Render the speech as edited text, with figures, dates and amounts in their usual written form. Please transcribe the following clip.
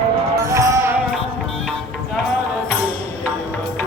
Dnyandev.